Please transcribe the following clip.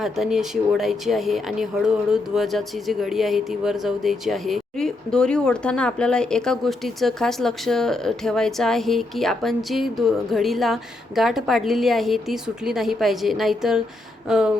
हाताने अशी ओढायची आहे आणि हळूहळू ध्वजाची जी घडी आहे ती वर जाऊ द्यायची आहे. दोरी ओढताना आपल्याला एका गोष्टीचं खास लक्ष ठेवायचं आहे की आपण जी घडीला गाठ पाडलेली आहे ती सुटली नाही पाहिजे, नाहीतर.